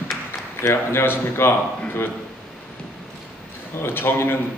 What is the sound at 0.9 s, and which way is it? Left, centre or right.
Speech, left.